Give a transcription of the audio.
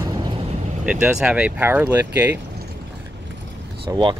It does have a power liftgate. So walk